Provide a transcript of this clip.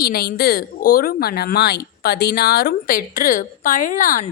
இணைந்து ஒரு மனமாய் பதினாறும் பெற்று பல்லாண்டு.